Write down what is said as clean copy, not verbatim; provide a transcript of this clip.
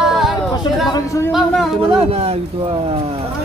Ito na ito.